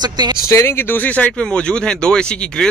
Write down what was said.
सकते हैं। स्टीयरिंग की दूसरी साइड पे मौजूद हैं दो एसी की ग्रिल।